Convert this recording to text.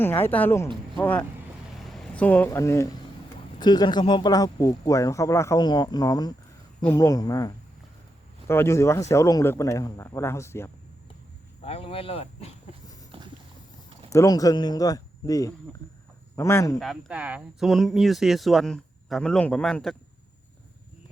หงายตาลง เพราะว่า สมมุติอันนี้ คือกันกับเวลาเฮาปลูกกล้วยเนาะครับ เวลาเขางอหน่อมันงุ่มลงมา แต่ว่าอยู่ที่ว่าเฮาสิเอาลงเลิกปานใดหั่นล่ะ เวลาเฮาเสียบ ปักลงไว้โลด จะลงครึ่งหนึ่งก็ดี ประมาณ สามตา สมมุติมีอยู่สี่ส่วน ก็มันลงประมาณจัก